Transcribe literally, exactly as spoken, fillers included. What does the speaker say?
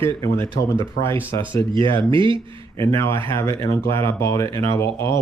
And when they told me the price, I said, yeah, me. And now I have it, and I'm glad I bought it, and I will always